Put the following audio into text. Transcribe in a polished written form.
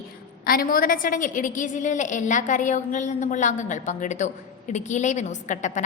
അനുമോദന ചടങ്ങിൽ ഇടുക്കി ജില്ലയിലെ എല്ലാ കരയോഗങ്ങളിൽ നിന്നുമുള്ള അംഗങ്ങൾ പങ്കെടുത്തു. Idukki live news, Kattappana.